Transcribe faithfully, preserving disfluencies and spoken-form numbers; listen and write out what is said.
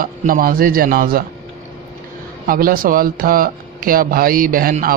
नमाज जनाजा। अगला सवाल था, क्या भाई बहन।